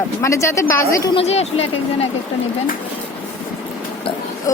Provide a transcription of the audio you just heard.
মানে যাতে বাজেট অনুযায়ী আসলে এক একজন এক একটা নেবেন।